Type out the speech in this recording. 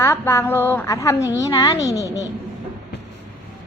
บวางลงอ่ะทำอย่างนี้นะ นี่นี่นี่